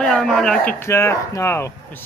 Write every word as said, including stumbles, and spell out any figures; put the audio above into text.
Allemaal lekker terug nou.